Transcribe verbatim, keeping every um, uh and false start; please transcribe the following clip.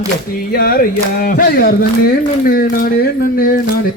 கெட்டியாரையா. செய்யார் தன்னே நன்னே நானே நன்னே நானே.